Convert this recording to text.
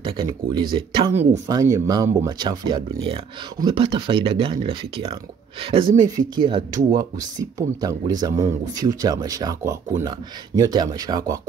Nataka nikuulize, tangu ufanye mambo machafu ya dunia umepata faida gani, rafiki yangu? Lazima ifikie hatua usipomtanguliza Mungu, future ya maisha yako hakuna, nyota ya maisha yako hakuna.